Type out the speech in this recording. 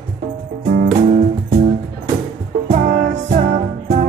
Rise up.